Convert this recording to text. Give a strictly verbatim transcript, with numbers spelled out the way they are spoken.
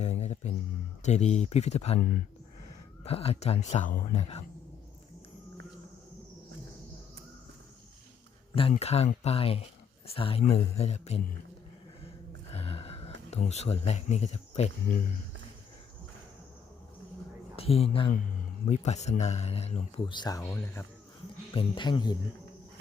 เดินก็จะเป็นเจดีย์พิพิธภัณฑ์ พระอาจารย์เสานะครับ ด้านข้างป้ายซ้ายมือก็จะเป็น ตรงส่วนแรกนี่ก็จะเป็น ที่นั่งวิปัสสนานะหลวงปู่เสานะครับ เป็นแท่งหิน